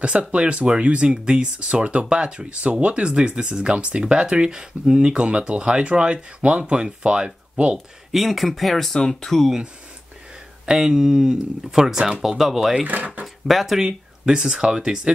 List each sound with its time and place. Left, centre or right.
0.0 s speech: right
7.7 s speech: centre
10.6 s speech: centre
12.8 s speech: right
13.2 s speech: centre
13.8 s speech: centre